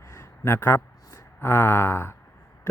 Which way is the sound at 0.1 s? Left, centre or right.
Left.